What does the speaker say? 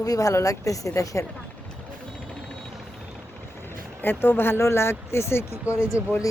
খুবই ভালো লাগতেছে, দেখেন এত ভালো লাগতেছে কি করে যে বলি।